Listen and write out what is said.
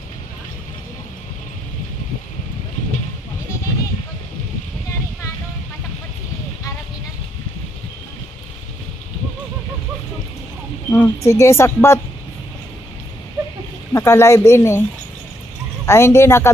Kunyari, mano, masakbat si Aramina. Sige, sakbat. Naka-live ini. Ay, hindi, naka.